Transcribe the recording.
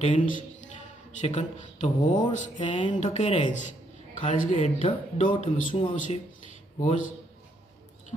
Tense. Second, the horse and the carriage ખાલી જગ્યા at the door. એમાં શું આવશે? વોઝ.